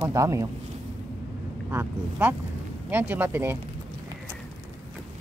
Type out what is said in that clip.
今度雨よ。パクパク。にゃんちゅう待ってね。